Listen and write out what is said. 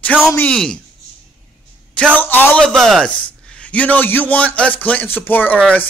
Tell me. Tell all of us. You know, you want us Clinton support or us.